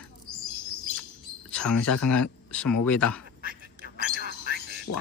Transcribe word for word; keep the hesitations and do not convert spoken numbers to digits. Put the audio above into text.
尝一下看看什么味道。哇！